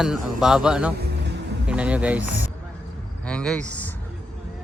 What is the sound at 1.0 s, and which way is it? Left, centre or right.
Music, right.